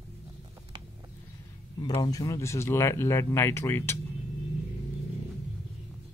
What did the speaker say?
Brown fume, this is lead nitrate.